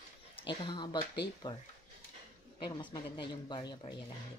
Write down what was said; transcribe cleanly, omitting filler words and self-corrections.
Eh, how about paper? Pero mas maganda yung barya-barya lang, di